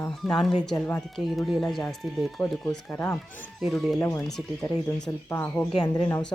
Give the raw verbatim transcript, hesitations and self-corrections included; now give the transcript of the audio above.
Non veg ಅಲ್ವಾ, ಅದಕ್ಕೆ ಈರುಳ್ಳಿ ಎಲ್ಲ ಜಾಸ್ತಿ ಬೇಕು. ಅದಕ್ಕೋಸ್ಕರ ಈರುಳ್ಳಿ ಎಲ್ಲ ಒಣಸಿಟ್ಟಿದ್ದಾರೆ. ಇದೊಂದು ಸ್ವಲ್ಪ ಹೊಗೆ ಅಂದರೆ ನಾವು.